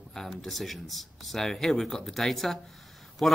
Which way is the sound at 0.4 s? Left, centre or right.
Centre.